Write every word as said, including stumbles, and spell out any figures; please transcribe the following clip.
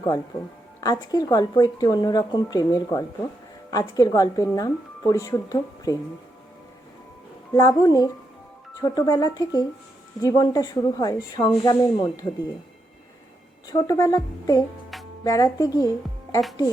গল্প। আজকের গল্প একটি অন্যরকম প্রেমের গল্প। আজকের গল্পের নাম পরিশুদ্ধ প্রেম। লাবণীর ছোটবেলা থেকেই জীবনটা শুরু হয় সংগ্রামের মধ্য দিয়ে। ছোটবেলাতে বেড়াতে গিয়ে একটি।